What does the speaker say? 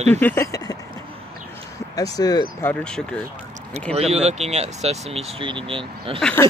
That's the powdered sugar. Were you looking at Sesame Street again?